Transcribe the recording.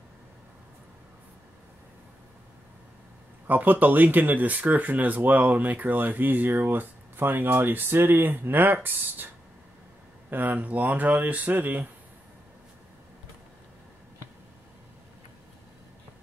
I'll put the link in the description as well to make your life easier with finding Audacity. Next. And launch Audacity.